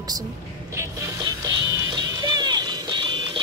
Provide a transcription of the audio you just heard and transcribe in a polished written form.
Өгсөн.